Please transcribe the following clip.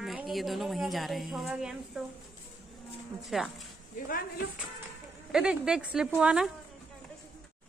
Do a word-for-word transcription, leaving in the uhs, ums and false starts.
ये दोनों वहीं जा रहे हैं। अच्छा, ये देख देख स्लिप हुआ ना।